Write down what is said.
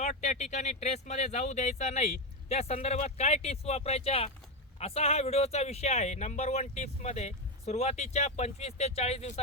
Plot त्या ठिकाणी ट्रेसमध्ये जाऊ द्यायचा नाही, त्या संदर्भात काय टिप्स वापरायच्या असा हा व्हिडिओचा विषय आहे. नंबर 1 टिप्समध्ये सुरुवातीच्या 25 ते 40 दिवसात.